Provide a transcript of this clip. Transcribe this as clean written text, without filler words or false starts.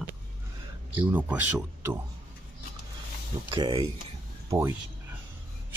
E uno qua sotto. Ok, poi.